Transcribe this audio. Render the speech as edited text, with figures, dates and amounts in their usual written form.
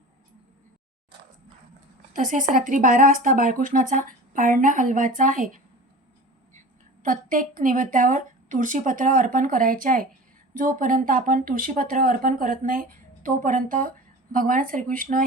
तसेच रात्री 12 वाजता बाळकृष्णाचा पाळणा हलवायचा आहे. प्रत्येक नैवेद्यावर तुळशीपत्र अर्पण करायचे आहे. जोपर्यंत आपण तुळशीपत्र अर्पण करत नाही तोपर्यंत भगवान श्रीकृष्ण.